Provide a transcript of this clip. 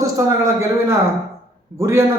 ಸ್ಥಾನಗಳ ಗೆಲುವಿನ ಗುರಿಯನ್ನು.